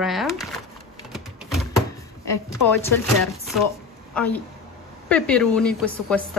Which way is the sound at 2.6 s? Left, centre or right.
Left.